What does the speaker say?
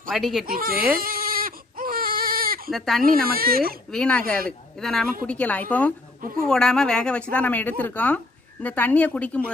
வடிகட்டிட்டு இந்த தண்ணி நமக்கு வீணாகாது, இதை நாம் குடிக்கலாம். இப்போ உப்பு போடாமல் வேக வச்சு தான் நம்ம எடுத்திருக்கோம். இந்த தண்ணியை குடிக்கும்போது.